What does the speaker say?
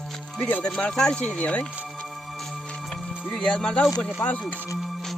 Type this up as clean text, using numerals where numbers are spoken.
બીડી વખત મારે ચાલશે નહીં હવે. બીડી લેવા મારે જવું પડશે પાછું.